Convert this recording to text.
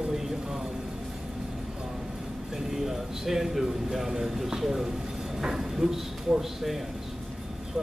Any sand dune down there, just sort of loose, coarse sands. So